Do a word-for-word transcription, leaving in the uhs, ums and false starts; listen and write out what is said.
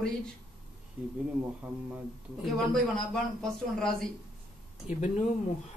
Read. Ibn Muhammad. Okay, one by one. Uh, One first one, Razi. Ibn.